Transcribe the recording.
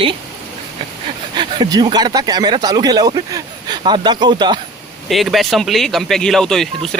जीभ काढता, कॅमेरा चालू केल्यावर हात दाखवता. एक बॅच संपली, गंप्या घी लावतोय दुसऱ्या.